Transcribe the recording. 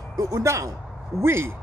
Now, we